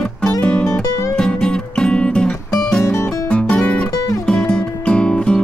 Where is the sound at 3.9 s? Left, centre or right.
Left.